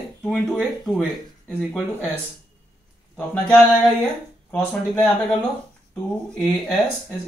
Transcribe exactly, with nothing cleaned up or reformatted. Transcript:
Two into a two a is equal to s. तो अपना क्या आ जाएगा, ये क्रॉस मल्टीप्लाई यहाँ पे कर लो, two a s is.